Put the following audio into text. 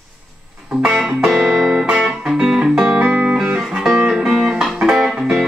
(no speech)